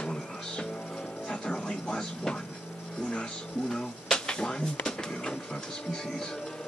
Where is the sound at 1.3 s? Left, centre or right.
Left.